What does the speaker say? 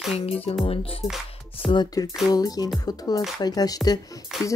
En güzel oyuncusu Sıla Türkoğlu yeni fotolar paylaştı. Bizi.